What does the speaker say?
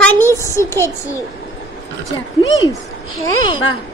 Japanese শিখেছি। Japanese? হ্যাঁ। বাহ।